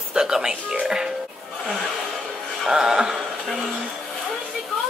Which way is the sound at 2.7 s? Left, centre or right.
Centre.